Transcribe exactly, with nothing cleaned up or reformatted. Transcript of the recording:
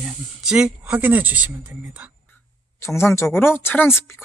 있는지 확인해 주시면 됩니다. 정상적으로 차량 스피커.